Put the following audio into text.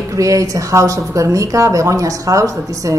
Creates a house of Guernica, Begoña's house, that is